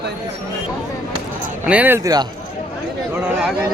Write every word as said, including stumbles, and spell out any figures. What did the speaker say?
ಅಣ್ಣ, ಏನು ಹೇಳ್ತೀರಾ?